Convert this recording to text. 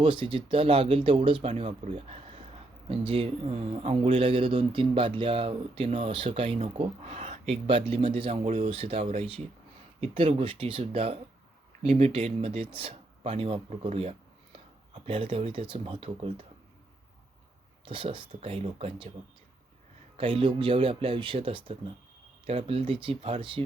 व्यवस्थित जिथं लागेल तेवढंच पाणी वापरूया. म्हणजे आंघोळीला गेलं 2-3 बादल्या तिनं असं काही नको, एक बादलीमध्येच आंघोळ व्यवस्थित आवरायची. इतर गोष्टीसुद्धा लिमिटेडमध्येच पाणी वापर करूया. आपल्याला त्यावेळी त्याचं महत्त्व कळतं. तसं असतं काही लोकांच्या बाबतीत. काही लोक ज्यावेळी आपल्या आयुष्यात असतात ना, त्यावेळी आपल्याला त्याची फारशी.